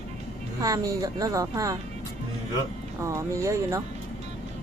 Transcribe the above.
ผ้ามีแล้วเหรอผ้า มีเยอะ อ๋อ มีเยอะอยู่เนาะ